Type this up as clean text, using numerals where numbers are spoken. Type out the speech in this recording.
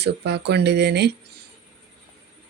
ಸೊಪ್ಪು ಹಾಕ್ಕೊಂಡಿದ್ದೇನೆ.